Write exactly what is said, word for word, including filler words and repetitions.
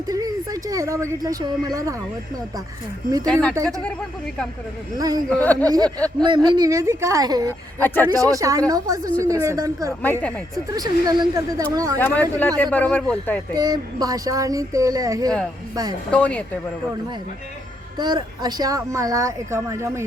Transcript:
मैत्रिणीचा चेहरा बघितल्याशिवाय मला राहत नव्हता. मी तरी त्या नाटकात उठायची. वगैरे पण पूर्वी काम करत होती. नाही ग, मी मी- मी निवेदिका आहे. अच्छा, अच्छा, हो, एकोणीसशे शहाण्णव पासून मी सूत्र- निवेदन करते. माहिती आहे, माहिती आहे. सूत्रसंचालन करते, त्यामुळे त्यामुळे तुला ते बरोबर बोलता येते. ते भाषा आणि ते हे बाहेर टोन येतोय बरोबर. तोंड बाहेर. तर अशा मला एका माझ्या.